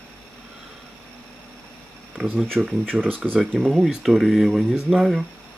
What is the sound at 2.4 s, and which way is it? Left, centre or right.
Speech, centre.